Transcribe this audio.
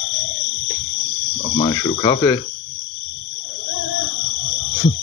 Noch mal einen Schluck Kaffee.